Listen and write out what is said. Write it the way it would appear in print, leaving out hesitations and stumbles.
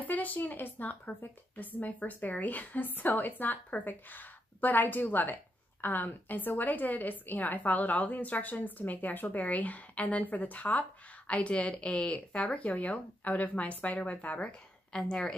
The finishing is not perfect. This is my first berry, so it's not perfect, but I do love it. And so what I did is, you know, I followed all the instructions to make the actual berry. And then for the top, I did a fabric yo-yo out of my spiderweb fabric. And there